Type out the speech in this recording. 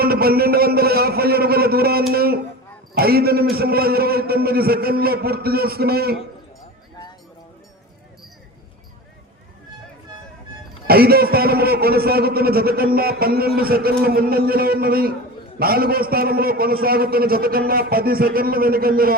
1250 అడుగుల దూరాన్ని 5 నిమిషముల 29 సెకండ్లో పూర్తి చేసుకున్నాయి. ఐదో స్థానంలో కొనసాగుతున్న జత కన్నా 12 సెకండ్లు ముందంజలో ఉన్నది. నాలుగో స్థానంలో కొనసాగుతున్న జత కన్నా 10 సెకండ్లు వెనుకంజలో.